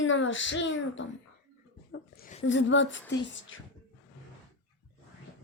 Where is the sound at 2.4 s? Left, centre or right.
Left.